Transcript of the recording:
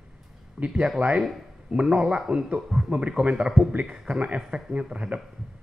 Di pihak lain menolak untuk memberi komentar publik karena efeknya terhadap.